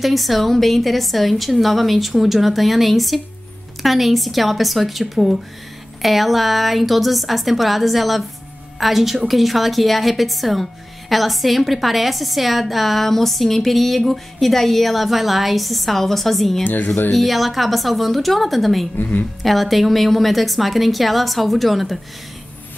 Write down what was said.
Tensão bem interessante, novamente com o Jonathan e a Nancy. A Nancy, que é uma pessoa que, tipo, ela, em todas as temporadas, o que a gente fala aqui é a repetição. Ela sempre parece ser a mocinha em perigo, e daí ela vai lá e se salva sozinha. E ajuda ele. E ela acaba salvando o Jonathan também. Ela tem um meio momento ex machina em que ela salva o Jonathan.